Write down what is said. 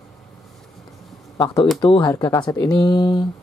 Waktu itu harga kaset ini